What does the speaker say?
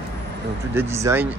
Ils ont tous des designs.